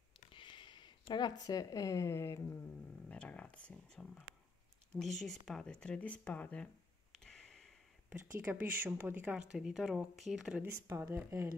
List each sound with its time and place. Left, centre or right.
0.7 s speech: left
3.1 s speech: centre
5.7 s speech: centre
7.2 s a sound: centre
8.1 s speech: right
10.6 s speech: right